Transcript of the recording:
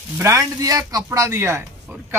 Brand दिया, कपड़ा दिया है और।